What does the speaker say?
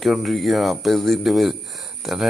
കൊണ്ടിരിക്കുകയാണ്. അപ്പം ഇതിന്റെ പേര് തന്നെ.